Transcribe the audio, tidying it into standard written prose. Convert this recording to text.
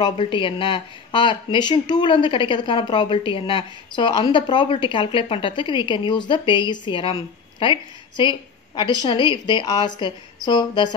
Probability என்ன, R machine டூலேருந்து கிடைக்கிறதுக்கான ப்ராபபிலிட்டி என்ன? ஸோ அந்த ப்ராபபிலிட்டி கால்குலேட் பண்ணுறதுக்கு we can use the Bayes theorem, right? See, additionally, if they ask, so the